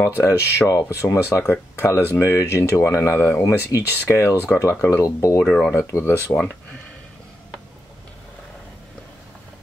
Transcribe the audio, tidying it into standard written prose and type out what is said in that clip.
Not as sharp. It's almost like the colors merge into one another. Almost each scale's got like a little border on it with this one.